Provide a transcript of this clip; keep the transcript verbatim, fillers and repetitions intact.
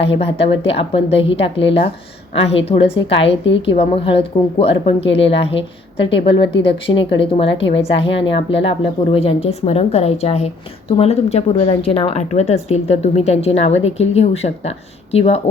आहे. भातावरती आपण दही टाकलेला आहे, थोडेसे काळे तीळ किंवा मग हळद कुंकू अर्पण केलेलं आहे. तर टेबलवरती दक्षिणेकडे तुम्हाला ठेवायचं आहे आणि आपल्याला आपल्या पूर्वजांचे स्मरण करायचे आहे. तुम्हाला तुमच्या पूर्वजांचे नाव आठवत असतील तर तुम्ही त्यांचे नावं देखील घेऊ शकता किंवा.